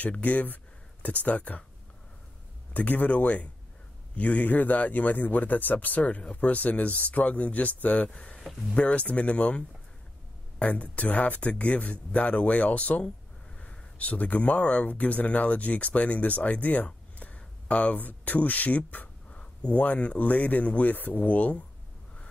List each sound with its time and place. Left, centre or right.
0.2 s speech: left
2.7 s speech: left
8.1 s speech: left
18.0 s speech: left